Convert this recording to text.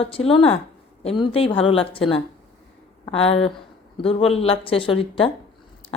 ছিল না, এমনিতেই ভালো লাগছে না, আর দুর্বল লাগছে শরীরটা।